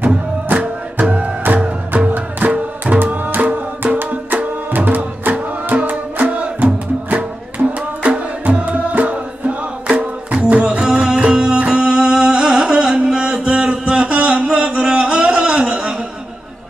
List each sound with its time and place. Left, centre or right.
0.5 s music: right